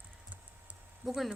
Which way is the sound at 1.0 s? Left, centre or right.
Centre.